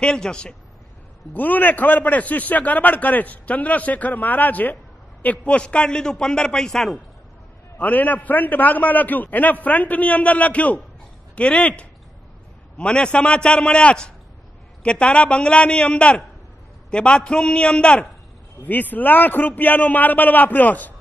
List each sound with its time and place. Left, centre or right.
0.0 s a man's voice: centre
1.3 s a man's voice: left; by 7.0 s centre
7.7 s a man's voice: left
12.7 s a man's voice: centre
18.6 s a man's voice: left